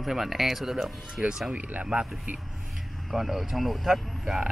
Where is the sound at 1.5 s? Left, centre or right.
Right.